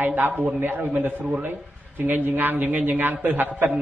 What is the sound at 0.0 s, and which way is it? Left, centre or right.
A man's voice, right.